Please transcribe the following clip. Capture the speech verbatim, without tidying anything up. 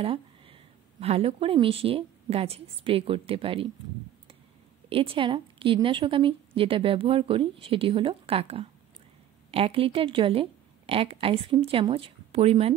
ভালো করে মিশিয়ে গাছে স্প্রে করতে পারি। এছাড়া কীটনাশক আমি যেটা ব্যবহার করি সেটি হলো কাকা। এক লিটার জলে এক আইসক্রিম চামচ পরিমাণ।